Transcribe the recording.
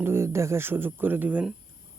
দেখার সুযোগ করে দিবেন।